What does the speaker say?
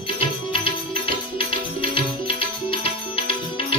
(no speech)